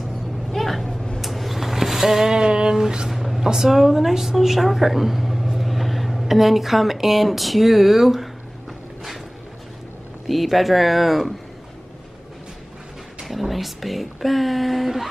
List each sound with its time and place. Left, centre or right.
0.5 s vehicle: centre
2.3 s a sound: right
3.1 s a sound: centre
3.6 s a woman's voice: centre
10.2 s speech: centre
13.2 s speech: centre